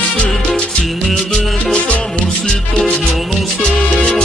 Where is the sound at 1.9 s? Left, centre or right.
Left.